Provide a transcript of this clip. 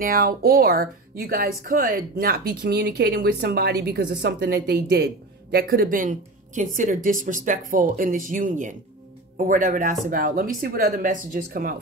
Now, or you guys could not be communicating with somebody because of something that they did that could have been considered disrespectful in this union or whatever that's about. Let me see what other messages come out.